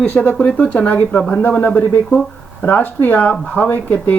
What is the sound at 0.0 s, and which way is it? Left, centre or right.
Speech, left.